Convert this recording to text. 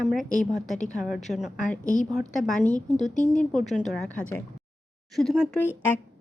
আমরা এই ভর্তাটি খাওয়ার জন্য। আর এই ভর্তা বানিয়ে কিন্তু 3 দিন পর্যন্ত রাখা যায়। শুধুমাত্র এই এক